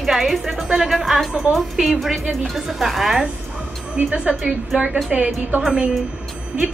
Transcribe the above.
Guys, ito talagang aso ko. Favorite niya dito sa taas. Dito sa third floor kasi dito.